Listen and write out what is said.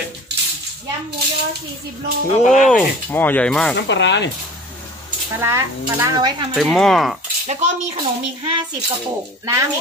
ยำหมูยอ40 โล โอ้หม้อใหญ่มาก น้ำปลาร้านี่ ปลาร้าปลาร้าเอาไว้ทำ เต็มหม้อ แล้วก็มีขนมอีก50กระปุกน้ำอีก